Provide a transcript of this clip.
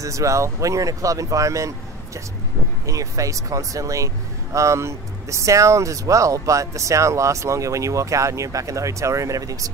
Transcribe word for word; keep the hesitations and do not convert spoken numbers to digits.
As well. When you're in a club environment, just in your face constantly. Um, the sound as well, but the sound lasts longer when you walk out and you're back in the hotel room and everything's.